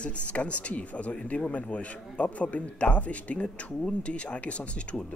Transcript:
Sitzt ganz tief. Also in dem Moment, wo ich Opfer bin, darf ich Dinge tun, die ich eigentlich sonst nicht tun.